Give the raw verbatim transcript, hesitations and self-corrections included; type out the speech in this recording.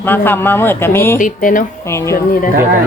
มาค่ำมามืดก็มี ติดเลยเนาะ แม่นอยู่ แบบนี้ได้ เดี๋ยวกัน